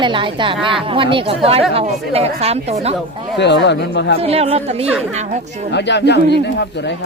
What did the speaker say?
หลายๆจ้ะแม่งวดนี้ก็ขอให้เขาแตกสามตัวเนาะ เสื้ออร่อยมันบ่ครับ ซื้อแล้วลอตเตอรี่560 เอาย่ำๆอีกนะครับตัวไหนครับ